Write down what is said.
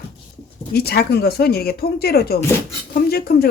이 작은 것은 이렇게 통째로 좀 큼직큼직.